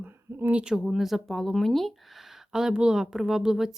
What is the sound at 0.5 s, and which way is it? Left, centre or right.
Speech, centre.